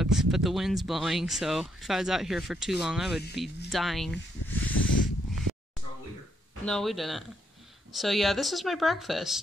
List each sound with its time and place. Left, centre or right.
0.0 s speech: centre
4.7 s a sound: left
6.6 s speech: centre